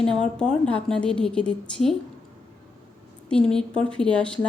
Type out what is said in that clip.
নেওয়ার পর ঢাকনা দিয়ে ঢেকে দিচ্ছি। 3 মিনিট পর ফিরে আসলাম।